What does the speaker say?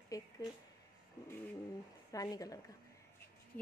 एक रानी कलर का।